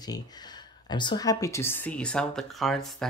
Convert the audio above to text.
I'm so happy to see some of the cards that